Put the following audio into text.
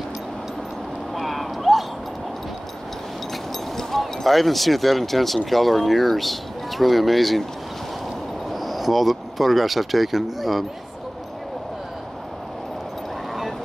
Wow. I haven't seen it that intense in color in years. It's really amazing. Of all the photographs I've taken.